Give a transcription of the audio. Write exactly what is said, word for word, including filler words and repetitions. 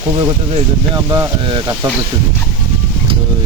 খুবই করতেছে, এই জন্যে আমরা কাজটা করতেছি। তো।